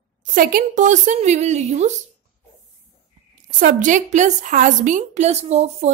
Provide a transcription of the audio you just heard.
Second person we will use subject plus has been plus verb.